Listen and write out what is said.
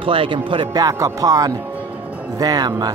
Plague and put it back upon them.